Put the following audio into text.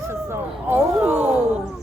어우.